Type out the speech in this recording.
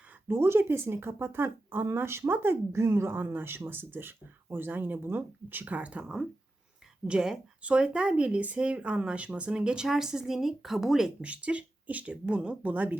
Doğu cephesini kapatan anlaşma da Gümrü Anlaşması'dır. O yüzden yine bunu çıkartamam. C. Sovyetler Birliği Sevr Anlaşması'nın geçersizliğini kabul etmiştir. İşte bunu bulabilirim.